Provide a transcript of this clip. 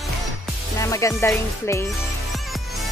Na maganda ring place.